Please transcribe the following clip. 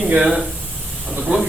அந்த குழந்தை.